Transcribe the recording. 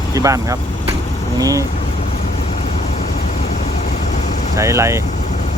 ที่บ้านครับ ตรงนี้ ใช้ไร